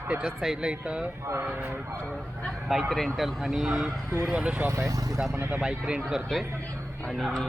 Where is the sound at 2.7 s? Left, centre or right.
Centre.